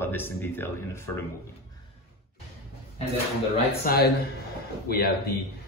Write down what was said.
About this in detail in a further movie. And then on the right side, we have the